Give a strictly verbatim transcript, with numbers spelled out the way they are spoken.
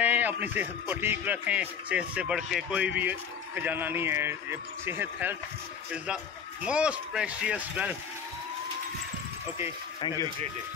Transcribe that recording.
अपनी सेहत को ठीक रखें। सेहत से बढ़ के कोई भी खजाना नहीं है। ये सेहत, health is the most precious wealth. Okay, thank you. Great day.